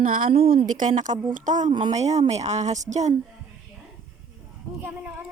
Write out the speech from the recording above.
Na ano, hindi kayo nakabuta. Mamaya may ahas dyan. Hindi kami ng ano.